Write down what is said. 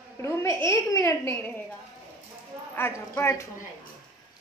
Room में 1 minute नहीं रहेगा। आ जाओ, बैठो।